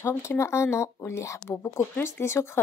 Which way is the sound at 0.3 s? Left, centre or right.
Left.